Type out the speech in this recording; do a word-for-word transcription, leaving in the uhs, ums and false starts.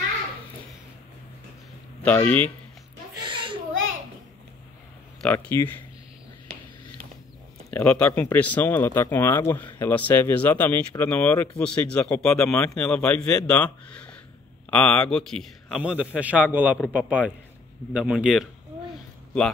Tá aí. Tá aqui. Ela tá com pressão, ela tá com água. Ela serve exatamente para na hora que você desacoplar da máquina, ela vai vedar a água aqui. Amanda, fecha a água lá pro papai da mangueira. Lá.